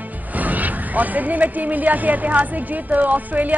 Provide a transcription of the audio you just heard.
और सिडनी में team India की ऐतिहासिक जीत, ऑस्ट्रेलिया।